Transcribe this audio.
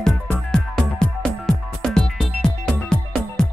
(no speech)